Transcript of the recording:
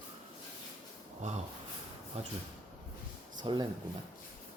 와우, 아주 설레는구만.